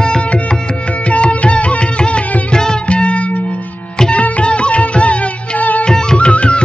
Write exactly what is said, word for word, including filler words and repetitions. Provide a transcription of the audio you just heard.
(no speech)